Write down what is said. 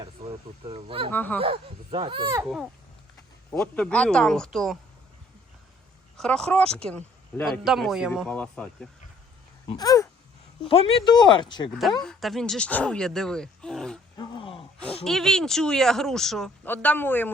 Тут вони в затінку. От тобі А там хто? Хрохрошкін? Гля, які красиві Отдамо йому. полосаті. Помідорчик, да? Та він же ж чує, диви. І він чує грушу. Отдамо йому.